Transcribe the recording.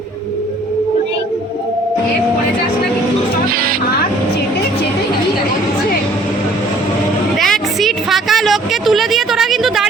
দেখ, সিট ফাঁকা, লোককে তুলে দিয়ে তোরা কিন্তু দাঁড়িয়ে।